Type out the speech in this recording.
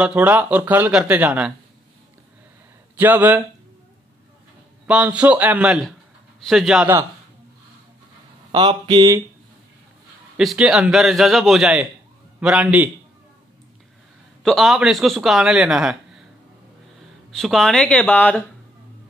थोड़ा और खरल करते जाना है। जब 500 ml से ज़्यादा आपकी इसके अंदर जज़ब हो जाए वरांडी, तो आपने इसको सुखाने लेना है। सुखाने के बाद।